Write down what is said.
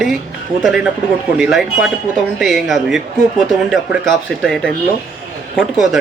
పూత లేనప్పుడు కొట్టుకోండి. లైట్ పాటు పూత ఉంటే ఏం కాదు, ఎక్కువ పూత ఉండి అప్పుడే కాపు సెట్ అయ్యే టైంలో కొట్టుకోవద్దండి.